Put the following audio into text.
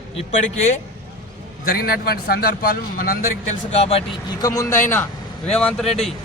ఇప్పటికే జరిగినటువంటి సందర్భాలు మనందరికీ తెలుసు కాబట్టి ఇక ముందైనా రేవంత్ రెడ్డి.